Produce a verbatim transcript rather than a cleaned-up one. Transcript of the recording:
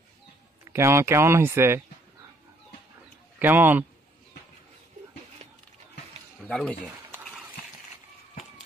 কেমন কেমন হয়েছে? কেমন? দারুণ হয়েছে।